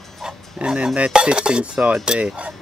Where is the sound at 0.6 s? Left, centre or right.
Right.